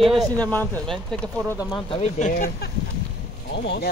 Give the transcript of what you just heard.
Never seen a mountain, man. Take a photo of the mountain. Are we there? Almost.